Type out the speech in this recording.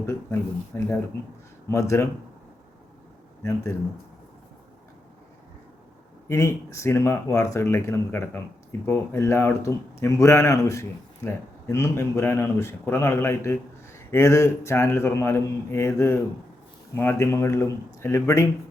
നൽകുന്നു. എല്ലാവർക്കും മധുരം ഞാൻ തരുന്നു. ഇനി സിനിമ വാർത്തകളിലേക്ക് നമുക്ക് കടക്കാം. ഇപ്പോൾ എല്ലായിടത്തും എമ്പുരാനാണ് വിഷയം അല്ലേ? എന്നും എമ്പുരാനാണ് വിഷയം. കുറേ നാളുകളായിട്ട് ഏത് ചാനൽ തുറന്നാലും ഏത് മാധ്യമങ്ങളിലും എവിടെയും.